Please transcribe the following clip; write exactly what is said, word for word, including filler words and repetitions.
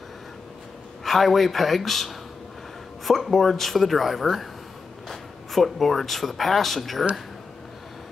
Highway pegs, footboards for the driver, footboards for the passenger.